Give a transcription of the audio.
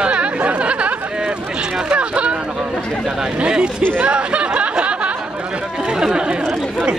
ぜひ皆さんカメラの方を見ていただいて。